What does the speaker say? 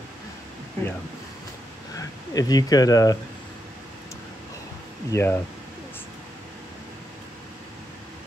Yeah. If you could, yeah.